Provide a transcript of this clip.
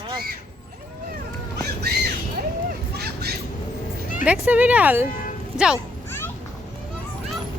দেখছো বিড়াল? যাও।